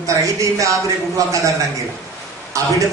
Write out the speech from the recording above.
අරන් ඉන්න ඉන්න ආදරේ පුටුවක් හදන්නම් කියලා. අපිට.